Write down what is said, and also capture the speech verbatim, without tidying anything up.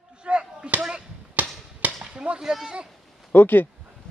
Touché, pistolet. C'est moi qui l'ai touché. Ok.